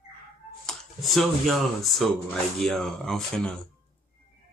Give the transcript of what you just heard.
So y'all, so like y'all, I'm finna.